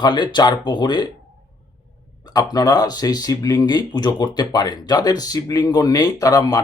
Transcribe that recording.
তাহলে চার প্রহরে আপনারা সেই শিবলিঙ্গেই পুজো করতে পারেন। যাদের শিবলিঙ্গ নেই তারা